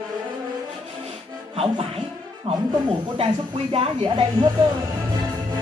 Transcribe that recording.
Không phải, không có mùi của trang sức quý giá gì ở đây hết á.